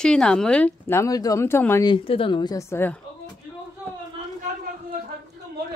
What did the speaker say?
취나물, 나물도 엄청 많이 뜯어 놓으셨어요.